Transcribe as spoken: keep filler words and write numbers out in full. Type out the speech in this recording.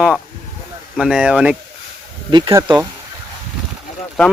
মানে অনেক বিখ্যাত।